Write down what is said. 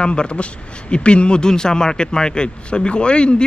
Number tapos ipin mo dun sa market market. Sabi ko, ay hindi.